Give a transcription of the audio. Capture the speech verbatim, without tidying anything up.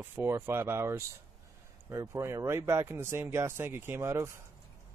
Four or five hours. We're pouring it right back in the same gas tank it came out of.